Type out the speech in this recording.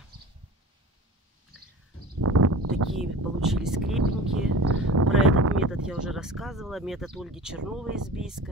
Такие получились крепенькие. Про этот метод я уже рассказывала. Метод Ольги Черновой из Бийска.